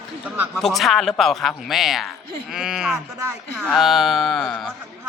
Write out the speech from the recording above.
สมัครมา ทุกชาติหรือเปล่าคะของแม่อะ ทุกชาติก็ได้ค่ะ เออ โดยเฉพาะทางภา